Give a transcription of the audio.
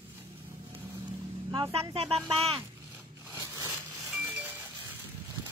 Màu xanh size 33.